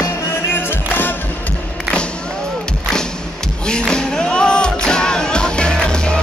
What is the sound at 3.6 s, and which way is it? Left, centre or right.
Music, centre.